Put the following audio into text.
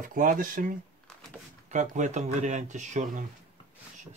Вкладышами, как в этом варианте с черным. Сейчас.